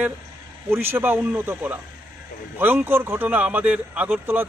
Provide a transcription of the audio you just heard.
পরিষেবা উন্নত করা। ভয়ঙ্কর ঘটনা আমাদের আগরতলা।